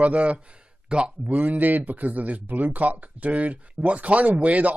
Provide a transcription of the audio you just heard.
Brother got wounded because of this Bluecock dude. What's kind of weird that